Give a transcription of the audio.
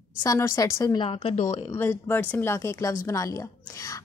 सन और सेट से मिलाकर दो वर्ड से मिलाकर एक लफ्ज़ बना लिया।